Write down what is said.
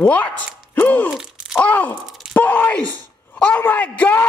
What? Oh, boys! Oh my God!